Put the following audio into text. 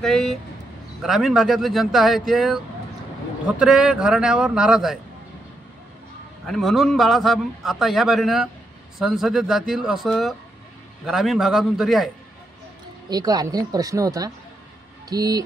काही ग्रामीण भागातली जनता आहे ते धोत्रे घराण्यावर नाराज आहे आणि म्हणून बाळासाहेब आता या बारीनं संसदेत जातील असं ग्रामीण भागातून तरी आहे. एक आणखीन एक प्रश्न होता की.